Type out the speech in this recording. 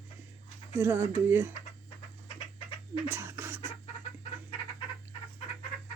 Радує. Так от.